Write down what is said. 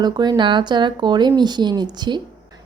ভালো করে নাড়াচাড়া করে মিশিয়ে নিচ্ছি।